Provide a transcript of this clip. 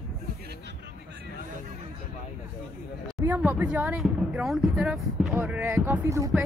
अभी हम वापस जा रहे हैं ग्राउंड की तरफ और काफ़ी धूप है।